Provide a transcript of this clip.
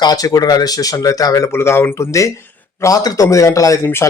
Kachiguda railway స్టేషన్లో అయితే అవైలబుల్గా ఉంటుంది. రాత్రి 9:05.